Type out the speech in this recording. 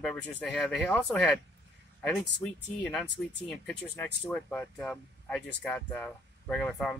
Beverages they had. They also had, I think, sweet tea and unsweet tea and pitchers next to it, but I just got the regular fountain.